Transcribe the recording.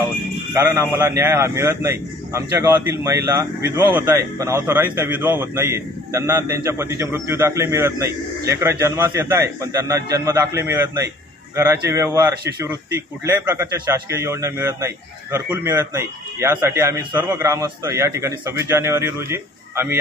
आहोत, कारण आम्हाला न्याय हा मिळत नाही. आमच्या गावातील महिला विधवा होत आहे, पण ऑथोराईज त्या विधवा होत नाही आहे. त्यांना त्यांच्या पतीचे मृत्यू दाखले मिळत नाही. लेकरं जन्मास येत आहे, पण त्यांना जन्म दाखले मिळत नाही. घराचे व्यवहार, शिष्यवृत्ती, कुठल्याही प्रकारच्या शासकीय योजना मिळत नाही, घरकुल मिळत नाही. यासाठी आम्ही सर्व ग्रामस्थ या ठिकाणी 26 जानेवारी रोजी आम्ही.